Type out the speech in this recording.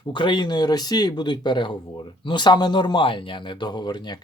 Україною і Росією будуть переговори. Ну, саме нормальні, а не договорняки.